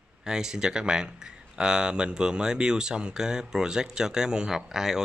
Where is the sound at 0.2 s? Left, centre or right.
Centre.